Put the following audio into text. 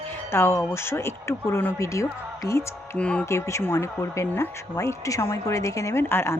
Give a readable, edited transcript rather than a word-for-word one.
তাও অবশ্য একটু পুরনো ভিডিও, প্লিজ কেউ কিছু মনে করবেন না, সবাই একটু সময় করে দেখে নেবেন। আর।